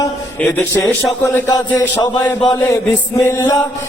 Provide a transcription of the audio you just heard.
এদেশে সকল কাজে সবাই বলে বিসমিল্লাহ।